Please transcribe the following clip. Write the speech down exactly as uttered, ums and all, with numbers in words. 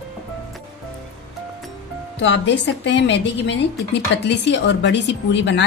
तो आप देख सकते हैं मैदे की मैंने कितनी पतली सी और बड़ी सी पूरी बना।